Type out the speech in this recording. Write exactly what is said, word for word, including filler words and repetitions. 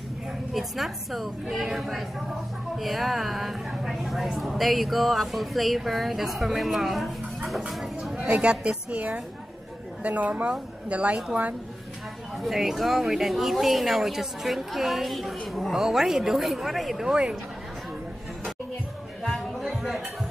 It's not so clear, but yeah. There you go, apple flavor. That's for my mom. I got this here, the normal, the light one. There you go. We're done eating. Now we're just drinking. Oh, what are you doing? What are you doing?